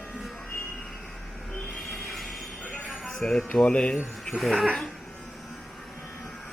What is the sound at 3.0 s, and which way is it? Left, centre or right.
Music, centre.